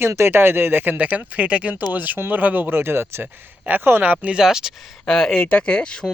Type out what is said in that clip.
কিন্তু এটা এই যে দেখেন দেখেন ফেটে কিন্তু সুন্দরভাবে উপরে উঠে যাচ্ছে। এখন আপনি জাস্ট এইটাকে।